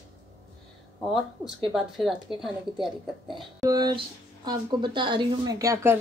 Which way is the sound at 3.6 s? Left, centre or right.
Centre.